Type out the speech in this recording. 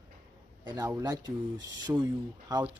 And I would like to show you how to.